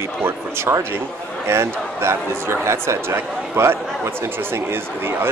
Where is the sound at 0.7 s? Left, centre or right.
Right.